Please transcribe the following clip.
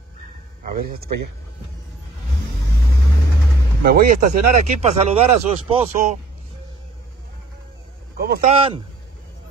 A ver, hazte para allá. Me voy a estacionar aquí para saludar a su esposo. ¿Cómo están?